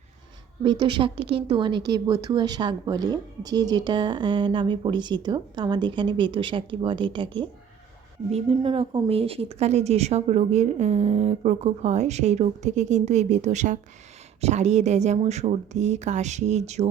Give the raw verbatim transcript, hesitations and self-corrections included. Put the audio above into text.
বেতো শাককে কিন্তু অনেকে বথুয়া শাক বলে, যে যেটা নামে পরিচিত। তো আমাদের এখানে বেতো শাকই বলে এটাকে। বিভিন্ন রকমের শীতকালে যেসব রোগের প্রকোপ হয় সেই রোগ থেকে কিন্তু এই বেতো শাক সারিয়ে দেয়, যেমন সর্দি, কাশি, জ্বর।